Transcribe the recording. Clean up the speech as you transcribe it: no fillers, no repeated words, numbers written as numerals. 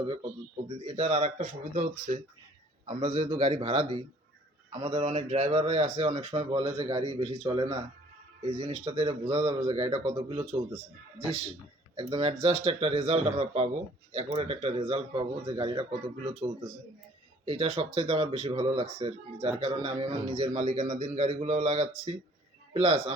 কত এটার আর একটা সুবিধা হচ্ছে, আমরা যেহেতু গাড়ি ভাড়া দিই, আমাদের অনেক ড্রাইভাররাই আছে অনেক সময় বলে যে গাড়ি বেশি চলে না। এই জিনিসটাতে এটা বোঝা যাবে যে গাড়িটা কত কিলো চলতেছে। একদম অ্যাডজাস্ট একটা রেজাল্ট আমরা পাবো, অ্যাকুরেট একটা রেজাল্ট পাবো যে গাড়িটা কত কিলো চলতেছে। এটা সবচাইতে আমার বেশি ভালো লাগছে আর কি, যার কারণে আমি আমার নিজের মালিকানাধীন গাড়িগুলোও লাগাচ্ছি, প্লাস।